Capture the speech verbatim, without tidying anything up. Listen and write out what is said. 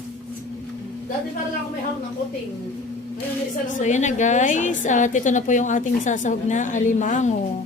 Dati parang ako may hawak ng kuting. Ngayon may isa lang. So, yan na guys. At ito na po yung ating isasahog na alimango.